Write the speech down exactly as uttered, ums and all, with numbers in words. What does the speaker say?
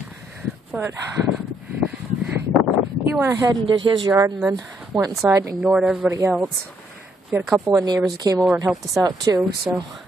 But he went ahead and did his yard and then went inside and ignored everybody else. We got a couple of neighbors that came over and helped us out too, so.